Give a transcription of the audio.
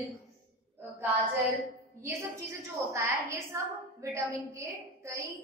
गाजर, ये सब चीजें जो होता है ये सब विटामिन के कई।